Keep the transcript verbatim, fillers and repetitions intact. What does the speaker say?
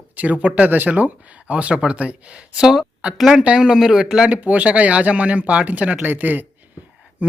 చిరుపొట్ట దశలో అవసరపడతాయి. సో అట్లాంటి టైంలో మీరు ఎట్లాంటి పోషక యాజమాన్యం పాటించినట్లయితే.